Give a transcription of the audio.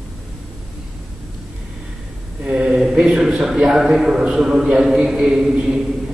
Penso che sappiate cosa sono gli archi chemici.